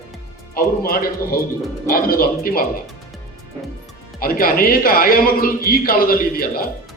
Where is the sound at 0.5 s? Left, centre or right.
Left.